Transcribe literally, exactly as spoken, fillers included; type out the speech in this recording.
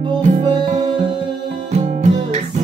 Fantasy.